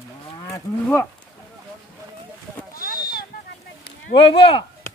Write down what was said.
ও।